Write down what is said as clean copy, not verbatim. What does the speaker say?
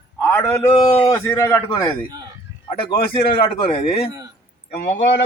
ఆడోళ్ళు చీర కట్టుకునేది, అంటే గోసీరలు కట్టుకునేది. మగవాళ్ళు.